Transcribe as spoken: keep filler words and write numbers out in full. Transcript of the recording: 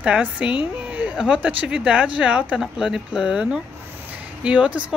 Tá assim, rotatividade alta na Plano e Plano e outros.